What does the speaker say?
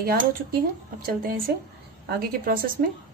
तैयार हो चुकी हैं। अब चलते हैं इसे आगे के प्रोसेस में।